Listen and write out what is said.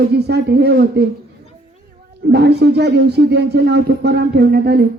साठे हे होते. बारशीच्या दिवशी त्यांचे नाव तुकाराम ठेवण्यात आले.